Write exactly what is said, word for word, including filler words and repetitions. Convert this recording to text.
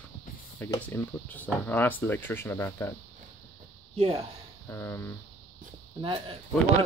I guess, input. So I asked the electrician about that. Yeah. Um, And that, what, what,